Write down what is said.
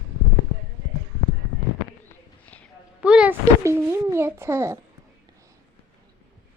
Burası benim yatağım.